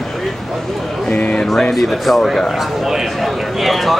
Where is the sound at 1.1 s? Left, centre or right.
Left.